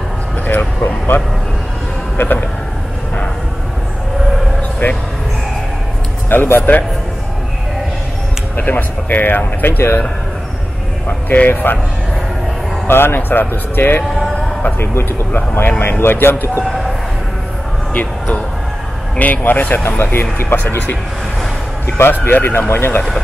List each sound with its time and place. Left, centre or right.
0.5 s speech: left
4.8 s speech: left
6.2 s a man's voice: left
8.5 s speech: left
11.4 s speech: left
12.8 s speech: left
16.6 s a sound: centre
17.9 s speech: left
21.8 s speech: left